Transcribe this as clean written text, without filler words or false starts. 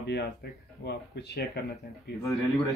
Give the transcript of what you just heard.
अभी आज तक, वो आप कुछ शेयर करना चाहें please. It was really good.